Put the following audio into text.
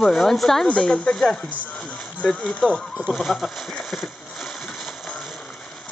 On Sunday. Ka dyan. Said ito.